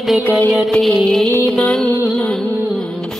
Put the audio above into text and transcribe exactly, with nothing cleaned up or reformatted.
يتيما.